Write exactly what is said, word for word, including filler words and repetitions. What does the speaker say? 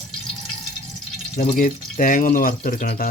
നമുക്ക് ഈ തേങ്ങ ഒന്ന് വറുത്തെടുക്കണം കേട്ടോ.